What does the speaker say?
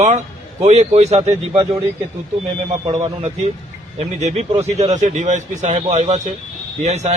પણ કોઈએ કોઈ સાથે જીબાજોડી કે તૂતુ મેમેમાં પડવાનું નથી. એમની જે બી પ્રોસિજર હશે, ડીવાયએસપી સાહેબો આવ્યા છે, પીઆઈ સાહેબ.